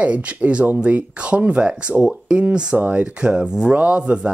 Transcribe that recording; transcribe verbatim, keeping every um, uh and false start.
Edge is on the convex or inside curve rather than